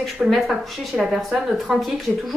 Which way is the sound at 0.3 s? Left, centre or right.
Centre.